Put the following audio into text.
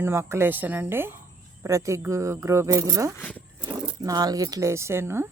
మొక్కలు వేసానండి. ప్రతి గ్రో బ్యాగులో 4 ఇట్లు వేసాను.